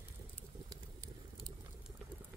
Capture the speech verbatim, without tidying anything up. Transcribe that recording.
(no speech)